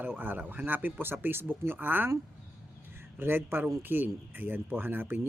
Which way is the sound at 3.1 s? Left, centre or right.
Right.